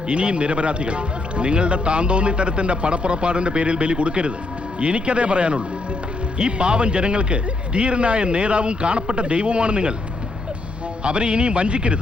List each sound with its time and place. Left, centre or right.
0.1 s a man's voice: right
11.0 s a man's voice: right